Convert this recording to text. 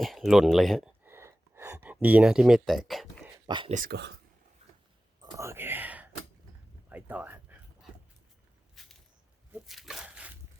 หล่นเลยฮะ ดีนะที่ไม่แตก ไป let's go. โอเค ไปต่อฮะ